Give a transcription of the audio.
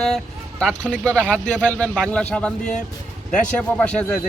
তাৎক্ষণিকভাবে হাত দিয়ে ফেলবেন বাংলা সাবান দিয়ে। দেশে প্রবাসে যে।